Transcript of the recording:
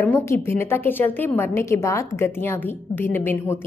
कर्मों की भिन्नता के चलते मरने के बाद गतियां भी भिन्न भिन्न होती।